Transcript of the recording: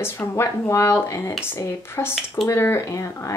It's from Wet n Wild, and it's a pressed glitter, and I